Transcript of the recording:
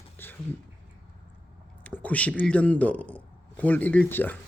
참 91년도 9월 1일자.